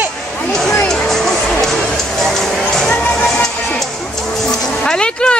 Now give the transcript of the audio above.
Allez Chloé. Allez Chloé.